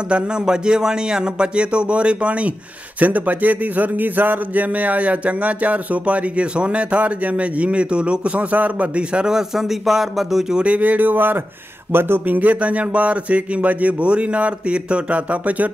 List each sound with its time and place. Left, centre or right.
0.1 s speech: right
3.0 s speech: right
9.3 s speech: centre
10.6 s speech: right
11.9 s speech: right
12.3 s speech: right